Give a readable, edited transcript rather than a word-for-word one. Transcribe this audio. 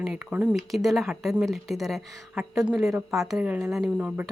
ಇಟ್ಕೊಂಡು ಮಿಕ್ಕಿದ್ದೆಲ್ಲ ಅಟ್ಟದ ಮೇಲೆ ಇಟ್ಟಿದ್ದಾರೆ. ಅಟ್ಟದ ಮೇಲಿರೋ ಪಾತ್ರೆಗಳನ್ನೆಲ್ಲ ನೀವು ನೋಡಿಬಿಟ್ರೆ.